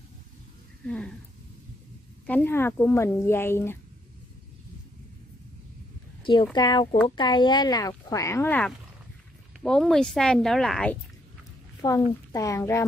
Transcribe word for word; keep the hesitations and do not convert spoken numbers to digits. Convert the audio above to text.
À, cánh hoa của mình dày nè. Chiều cao của cây là khoảng là bốn mươi xăng ti mét đổ lại, phân tàn ra.